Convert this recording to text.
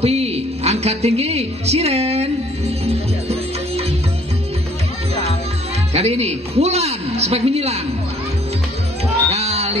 Angkat tinggi, Siren. Kali ini Wulan spek menyilang. Kali